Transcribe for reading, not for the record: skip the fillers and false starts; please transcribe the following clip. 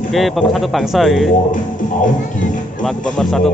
Oke, pemersatu bangsa ini. Lagu pemersatu.